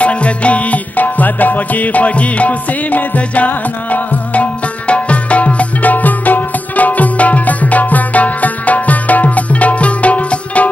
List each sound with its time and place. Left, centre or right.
0.0 s music: left